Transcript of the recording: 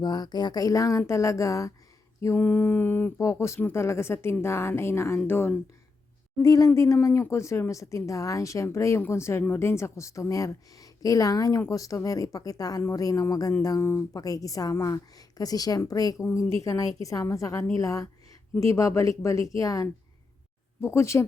Diba? Kaya kailangan talaga yung focus mo talaga sa tindahan ay naandun. Hindi lang din naman yung concern mo sa tindahan, syempre yung concern mo din sa customer. Kailangan yung customer ipakitaan mo rin ng magandang pakikisama. Kasi syempre kung hindi ka nakikisama sa kanila, hindi babalik-balik yan. Bukod syempre